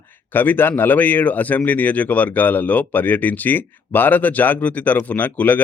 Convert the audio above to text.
కవిత 47 assembly నియోజకవర్గాలలో పర్యటించి భారత జాగృతి తరఫున కుల.